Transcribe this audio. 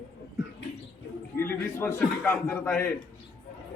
गेली 20 वर्ष मी काम करत आहे.